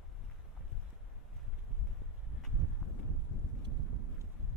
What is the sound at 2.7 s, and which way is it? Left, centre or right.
Wind noise, left.